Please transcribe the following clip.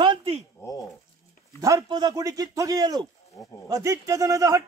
ಶಾಂತಿ ದರ್ಪದ ಕುಡಿ ಕಿತ್ತೊಗೆಯಲು ಅದಿಟ್ಟದನದ.